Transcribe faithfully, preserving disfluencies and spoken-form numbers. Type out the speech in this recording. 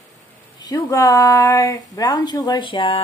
Sugar. Brown sugar siya.